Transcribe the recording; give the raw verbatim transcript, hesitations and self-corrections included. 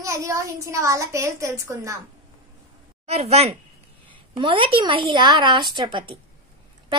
అధిరోహించిన వాళ్ళ పేరు తెలుసుకుందాం. నెంబర్ వన్, మొదటి మహిళా రాష్ట్రపతి.